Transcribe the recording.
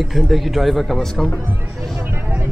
1 घंटे की ड्राइव है कम अज़ कम।